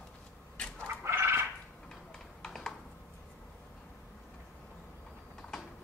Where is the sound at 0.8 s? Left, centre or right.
Right.